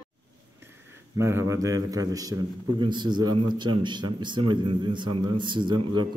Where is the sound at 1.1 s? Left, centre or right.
Centre.